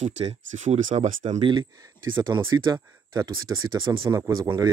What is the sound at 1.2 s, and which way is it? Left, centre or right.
Speech, right.